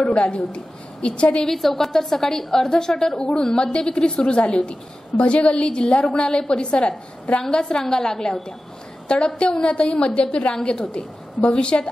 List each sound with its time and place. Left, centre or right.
0.0 s a woman's voice: left
1.4 s a woman's voice: centre; by 11.9 s left